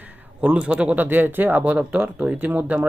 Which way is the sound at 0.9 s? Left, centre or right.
Right.